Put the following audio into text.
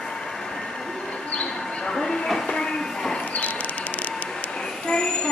上りエスカレーター。エスカレーター。